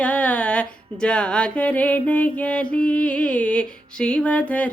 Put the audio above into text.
ಜಾಗರಣೆಯಲಿ ಶಿವಧರ.